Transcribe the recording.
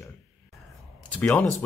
To be honest